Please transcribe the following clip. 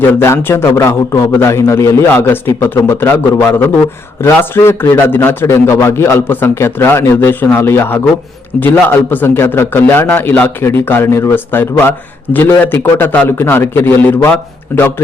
ಧ್ಯಾನ್ಚಂದ್ ಅವರ ಹುಟ್ಟುಹಬ್ಬದ ಹಿನ್ನೆಲೆಯಲ್ಲಿ ಆಗಸ್ಟ್ 29ರ ಗುರುವಾರದಂದು ರಾಷ್ಟ್ರೀಯ ಕ್ರೀಡಾ ದಿನಾಚರಣೆ ಅಂಗವಾಗಿ ಅಲ್ಪಸಂಖ್ಯಾತರ ನಿರ್ದೇಶನಾಲಯ ಹಾಗೂ ಜಿಲ್ಲಾ ಅಲ್ಪಸಂಖ್ಯಾತರ ಕಲ್ಯಾಣ ಇಲಾಖೆಯಡಿ ಕಾರ್ಯನಿರ್ವಹಿಸುತ್ತಾ ಇರುವ ಜಿಲ್ಲೆಯ ತಿಕೋಟ ತಾಲೂಕಿನ ಅರಕೇರಿಯಲ್ಲಿರುವ ಡಾಕ್ಟರ್.